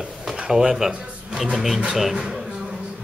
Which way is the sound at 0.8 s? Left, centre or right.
Centre.